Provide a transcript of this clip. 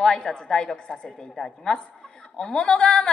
挨拶代読させていただきます。雄物川。